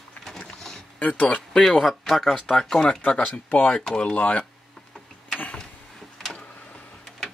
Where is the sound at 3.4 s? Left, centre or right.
Left.